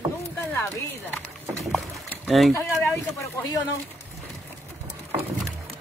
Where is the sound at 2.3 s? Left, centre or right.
Centre.